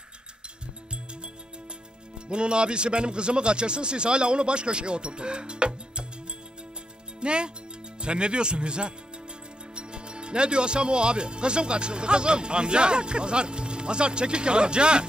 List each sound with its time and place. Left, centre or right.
2.1 s speech: right
7.2 s speech: right